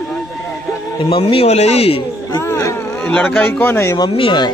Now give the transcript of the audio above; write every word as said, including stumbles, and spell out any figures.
ये मम्मी होले ई लड़का ही कौन है? ये मम्मी है।